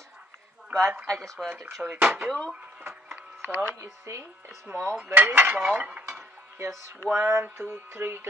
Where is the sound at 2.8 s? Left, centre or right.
Right.